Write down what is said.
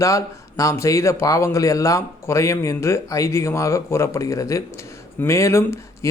நாம் செய்த பாவங்கள் எல்லாம் குறையும் என்று ஐதீகமாக கூறப்படுகிறது. மேலும்.